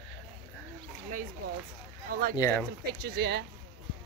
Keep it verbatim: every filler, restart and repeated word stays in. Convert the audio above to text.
Amaze balls. I would like Yeah. to take some pictures here.